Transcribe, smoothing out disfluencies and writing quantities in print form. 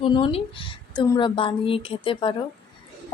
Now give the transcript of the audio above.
শুনোনি, তোমরা বানিয়ে খেতে পারো।